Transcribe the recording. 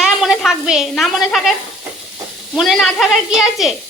হ্যাঁ মনে থাকবে, না মনে থাকার, মনে না থাকার কি আছে?